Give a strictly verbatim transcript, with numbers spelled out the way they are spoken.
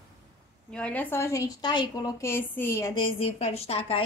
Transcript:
E olha só, gente, tá aí. Coloquei esse adesivo pra destacar.